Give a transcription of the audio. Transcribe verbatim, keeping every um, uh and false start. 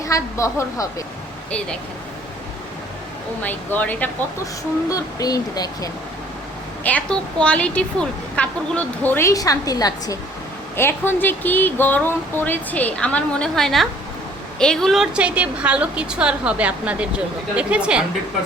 হাত বহর হবে। এই দেখেন, ও মাই গড, এটা কত সুন্দর প্রিন্ট দেখেন, এত কোয়ালিটিফুল, কাপড়গুলো ধরেই শান্তি লাগছে। এখন যে কি গরম পড়েছে, আমার মনে হয় না এগুলোর চাইতে ভালো কিছু আর হবে আপনাদের জন্য। দেখেছেন?